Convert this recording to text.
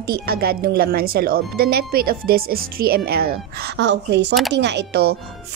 Agad nung laman sa loob. The net weight of this is 3 ml. Ah, okay. Konti nga ito.